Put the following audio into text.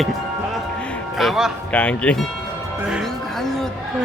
กลางวะ กลางจริง กลางสุด